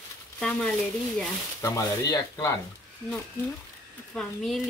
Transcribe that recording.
Tamalería. Tamalería Claro. No, no. Familia.